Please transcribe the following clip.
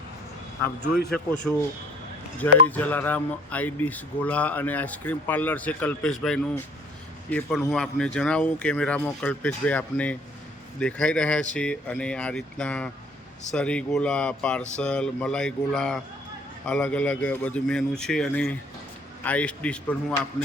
આપ જોઈ શકો છો, જય જલારામ આઈડીશ ગોલા અને ice cream parlour છે કલ્પેશભાઈનું. એ પણ હું આપને જણાવું. કેમેરામાં કલ્પેશભાઈ આપને દેખાઈ રહ્યા છે અને આ રીતના સરી ગોલા, પાર્સલ, મલાઈ ગોલા, અલગ અલગ બધું મેનુ છે અને આઈસ ડીશ પણ હું આપને.